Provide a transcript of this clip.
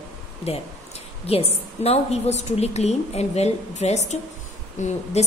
There. Yes, now he was truly clean and well dressed. This.